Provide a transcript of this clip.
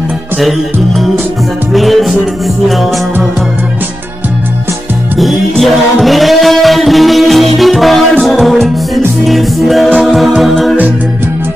Chei sak mel sen sia. I iang e li par mawi sen sir siar.